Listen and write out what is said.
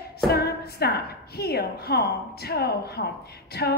Stomp, stomp, heel, home, toe, home, toe.